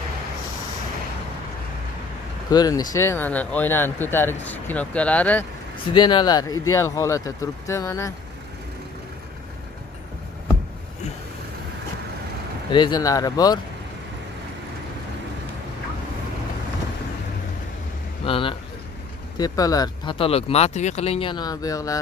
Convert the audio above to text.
Ko'rinishi mana oynani ko'targich knopkalari, sidenalar ideal holatda turibdi mana. Rezinlari bor. Mana tepalar patolog matvi qilingan, mana bu yoqlar.